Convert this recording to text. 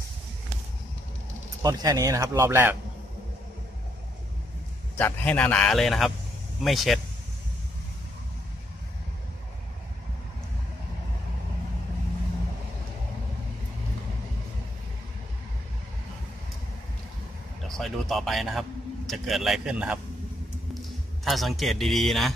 พ่นแค่นี้นะครับรอบแรก จัดให้หนาๆเลยนะครับไม่เช็ด เดี๋ยวคอยดูต่อไปนะครับจะเกิดอะไรขึ้นนะครับ ถ้าสังเกตดีๆนะ